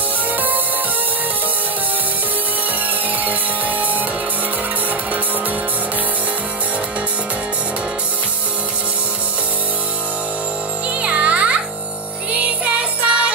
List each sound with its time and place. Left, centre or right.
3.3 s music: right
11.0 s music: right